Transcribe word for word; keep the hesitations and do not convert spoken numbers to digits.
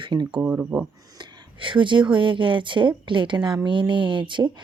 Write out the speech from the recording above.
Tiffin করব। সুজি হয়ে গেছে, প্লেটে নামিয়ে নিয়েছি।